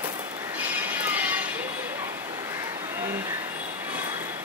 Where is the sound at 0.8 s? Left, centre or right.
Centre.